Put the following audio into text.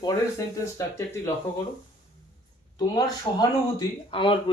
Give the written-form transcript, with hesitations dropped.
পরের সেন্টেন্স স্ট্রাকচারটি লক্ষ্য করো, তোমার সহানুভূতি আমার।